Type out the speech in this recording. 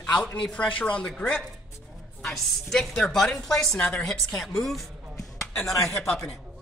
Without any pressure on the grip, I stick their butt in place, so now their hips can't move, and then I hip up and in.